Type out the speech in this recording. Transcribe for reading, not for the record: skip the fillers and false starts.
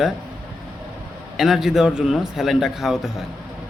Energy দেওয়ার জন্য স্যালাইনটা খাওয়াতে হয়।